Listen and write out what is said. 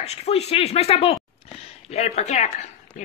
Acho que foi 6, mas tá bom. E aí, Panqueca?